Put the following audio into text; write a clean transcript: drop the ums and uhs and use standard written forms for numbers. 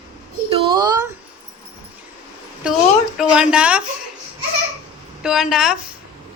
2, 2, 2.5, 2.5.